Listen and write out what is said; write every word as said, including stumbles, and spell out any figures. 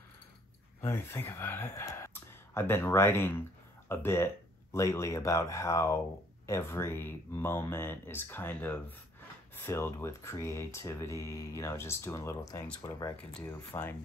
Let me think about it. I've been writing a bit lately about how every moment is kind of filled with creativity, you know, just doing little things, whatever I can do, find.